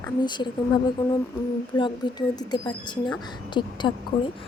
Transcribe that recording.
আমি সেরকমভাবে কোনো ব্লগ ভিডিও দিতে পারছি না ঠিকঠাক করে।